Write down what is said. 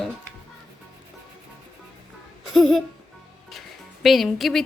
Benimki.